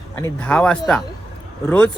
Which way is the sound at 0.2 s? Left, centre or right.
Centre.